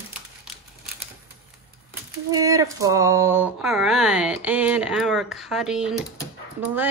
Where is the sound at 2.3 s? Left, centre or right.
Centre.